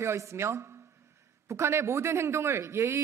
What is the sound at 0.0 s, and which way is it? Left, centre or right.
A man's voice, right.